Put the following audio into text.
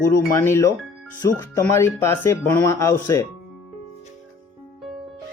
ગુરુ માની લો, સુખ તમારી પાસે ભણવા આવશે.